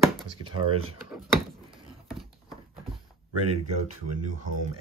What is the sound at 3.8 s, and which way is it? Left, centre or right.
Speech, right.